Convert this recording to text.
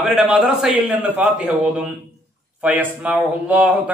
അവരുടെ മദ്രസയിൽ നിന്ന് ഫാത്തിഹ ഓതും. ഫയസ്മഉ അല്ലാഹു.